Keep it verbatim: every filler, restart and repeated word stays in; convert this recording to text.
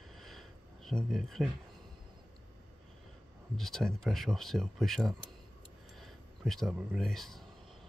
So I get a click. I'm just taking the pressure off so it'll push up. Pushed up but released.